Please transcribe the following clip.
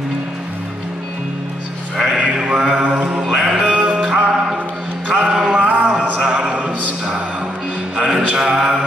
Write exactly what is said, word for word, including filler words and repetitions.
So fare you well, land of cotton, cotton wild is out of style. Honey child.